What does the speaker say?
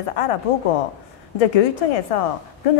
알아보고 이제 교육청에서.